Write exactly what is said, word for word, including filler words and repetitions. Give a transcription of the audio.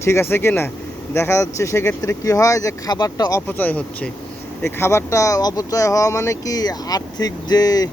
ঠিক আছে কি না? দেখা যাচ্ছে সেক্ষেত্রে কী হয় যে খাবারটা অপচয় হচ্ছে। এই খাবারটা অপচয় হওয়া মানে কি, আর্থিক যে।